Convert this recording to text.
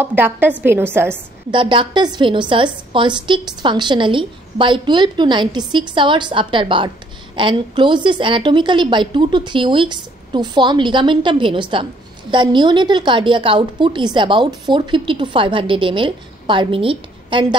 Of ductus venosus. The ductus venosus constricts functionally by 12 to 96 hours after birth and closes anatomically by 2 to 3 weeks to form ligamentum venosum. The neonatal cardiac output is about 450 to 500 ml per minute and the